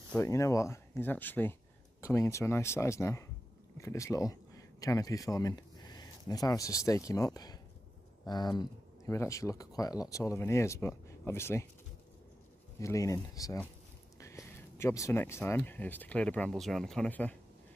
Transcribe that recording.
But you know what? He's actually coming into a nice size now. Look at this little canopy forming. And if I was to stake him up, he would actually look quite a lot taller than he is, but obviously he's leaning. So jobs for next time is to clear the brambles around the conifer.